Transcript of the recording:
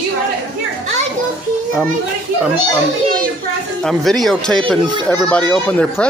I'm videotaping everybody open their presents.